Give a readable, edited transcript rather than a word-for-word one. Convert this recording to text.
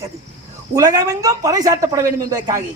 உலகமெங்கும் பறைசாற்றப்பட வேண்டும் என்பதற்காக.